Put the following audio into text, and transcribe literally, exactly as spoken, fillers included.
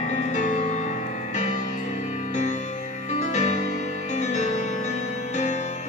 (no speech)